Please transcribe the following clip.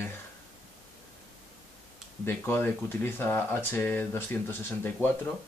De códec utiliza H264.